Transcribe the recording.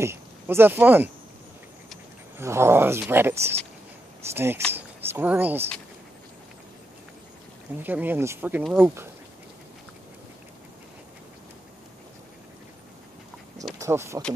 Was that fun? Oh, those rabbits, snakes, squirrels. And you got me on this freaking rope. It's a tough fucking